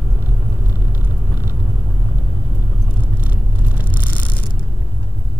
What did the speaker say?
(no speech)